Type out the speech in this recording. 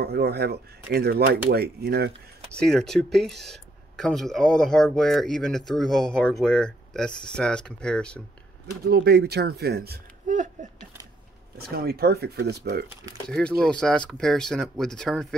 Don't have, and they're lightweight, you know. See, they're two-piece. Comes with all the hardware, even the through-hull hardware. That's the size comparison. Look at the little baby ternfins. That's gonna be perfect for this boat. So here's a little size comparison with the turn fin.